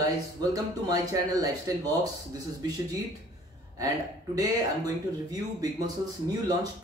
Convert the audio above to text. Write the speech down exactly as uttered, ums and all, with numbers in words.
Guys, welcome to my channel Lifestyle Box. This is Bishwajit and today I'm going to review Big Muscle's new launched.